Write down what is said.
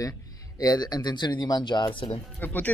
E ha intenzione di mangiarsele. Come potete